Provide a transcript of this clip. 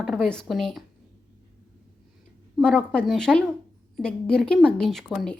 Water వేసుకుని మరొక 10 నిమిషాలు దగ్గరికి మగ్గించుకోండి.